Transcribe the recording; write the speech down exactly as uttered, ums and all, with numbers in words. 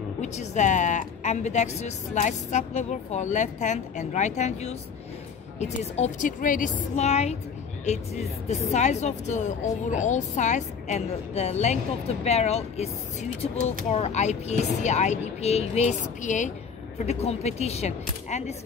Which is the ambidextrous slide stop lever for left hand and right hand use. It is optic ready slide. It is the size of the overall size and the length of the barrel is suitable for I P A C, I D P A, U S P A for the competition. And this